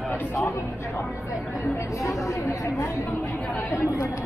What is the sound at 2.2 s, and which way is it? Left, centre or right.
Speech, left.